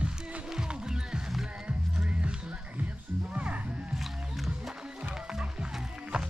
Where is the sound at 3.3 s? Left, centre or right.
Right.